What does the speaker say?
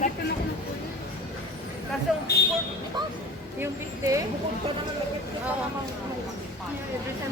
Kaso, di ba? Yung 50? Bukod pa naman, may 50 pa naman. Every time.